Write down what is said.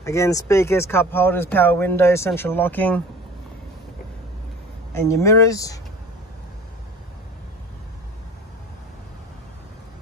Again, speakers, cup holders, power windows, central locking, and your mirrors.